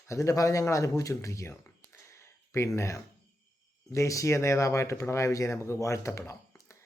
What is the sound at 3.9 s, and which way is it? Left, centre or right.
Speech, left.